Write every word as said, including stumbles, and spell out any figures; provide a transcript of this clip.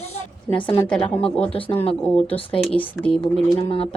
Sinasamantala ko mag-utos ng mag-utos kay S D. Bumili ng mga